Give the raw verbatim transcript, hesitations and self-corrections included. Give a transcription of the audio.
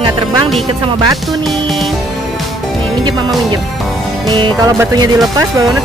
Nggak terbang diikat sama batu nih. Nih, minjem mama minjem. Nih, kalau batunya dilepas balonnya.